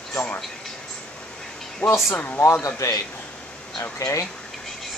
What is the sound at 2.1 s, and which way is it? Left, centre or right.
Speech, left.